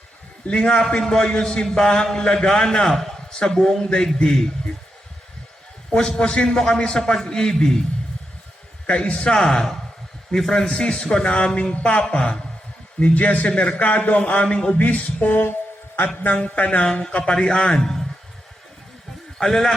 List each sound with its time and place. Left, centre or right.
0.4 s a man's voice: left
0.9 s a man's voice: centre
5.9 s a man's voice: left
8.9 s a man's voice: left
13.1 s speech: left
14.4 s a man's voice: left
14.8 s music: left
16.4 s a man's voice: left
17.7 s a man's voice: centre
19.4 s a man's voice: centre